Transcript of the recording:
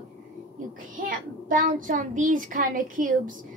You can't bounce on these kind of cubes.